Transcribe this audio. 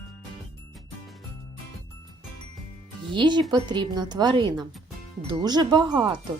Їжі потрібно тваринам дуже багато.